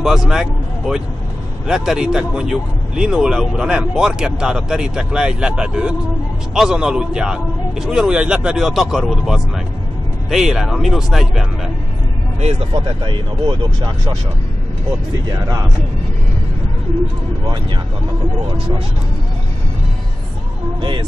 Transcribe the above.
Bazd meg, hogy leterítek mondjuk linoleumra, nem, parkettára terítek le egy lepedőt, és azon aludjál. És ugyanúgy egy lepedő a takaród, bazd meg. Télen, a mínusz 40-be. Nézd a fa tetején a boldogság sasa. Ott figyel rám. Kurva anyját annak a rohadt sasnak. Nézd.